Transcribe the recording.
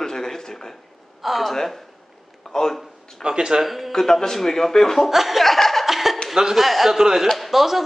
저희가 해도 될까요? 아, 괜찮아요? 아, 괜찮아요? 그 남자친구 얘기만 빼고. 남자친구 진짜 드러내줘요? 넣으셔도.